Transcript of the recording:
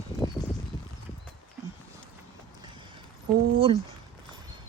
พูน